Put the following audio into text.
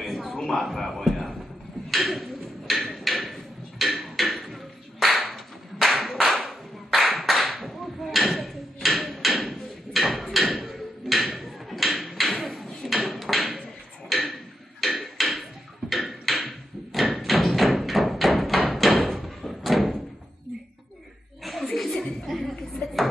Szumátrában járt.